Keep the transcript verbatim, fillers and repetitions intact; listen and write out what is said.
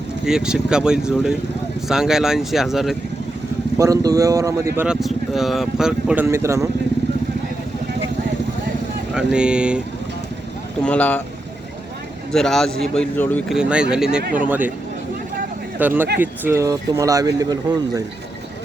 एक शिक्का बैल जोडे, सांगायला ऐंशी हजार आहेत, परंतु व्यवहारामध्ये बराच अ, फरक पडेल मित्रांनो. आणि तुम्हाला जर आज ही बैलजोड विक्री नाही झाली नेकनूरमध्ये, तर नक्कीच अ, तुम्हाला अवेलेबल होऊन जाईल.